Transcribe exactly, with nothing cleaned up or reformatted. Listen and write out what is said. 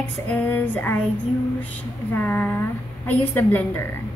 Next is I use the I use the blender.